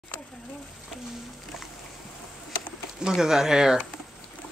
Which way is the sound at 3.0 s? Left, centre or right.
Centre.